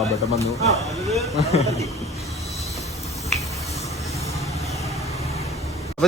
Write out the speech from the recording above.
Button വന്നു. അപ്പൊ.